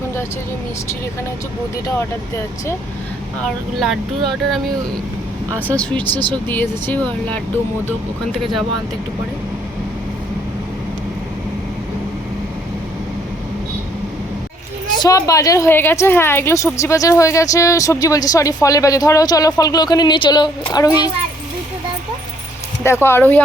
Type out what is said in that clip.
এখন যাচ্ছে যে মিষ্টির এখানে হচ্ছে বোঁদেটা অর্ডার দিতে যাচ্ছে, আর লাড্ডুর অর্ডার আমি আশা সুইটসে সব দিয়ে এসেছি, আর লাড্ডু মোদক ওখান থেকে যাবো আনতে একটু পরে। সব বাজার হয়ে গেছে। হ্যাঁ, এগুলো সবজি বাজার হয়ে গেছে, সবজি বলছি সরি, ফলের বাজার। ধরো চলো ফলগুলো ওখানে নিয়ে চলো। আরোহী দেখো, আরোহী।